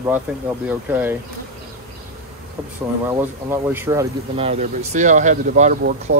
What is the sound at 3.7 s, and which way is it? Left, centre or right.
Speech, centre.